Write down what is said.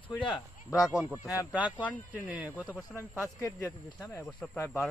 কইরা ব্রাক ওয়ান করতেছে। হ্যাঁ, ব্রাক ওয়ান। গত বছর আমি 5 কেজি যেতে দিয়েছিলাম, এবছর প্রায় 12।